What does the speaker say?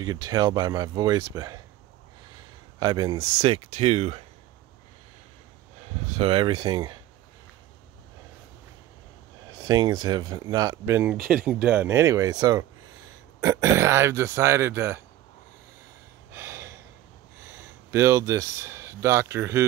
You could tell by my voice, but I've been sick too. So things have not been getting done. Anyway, so I've decided to build this Doctor Who.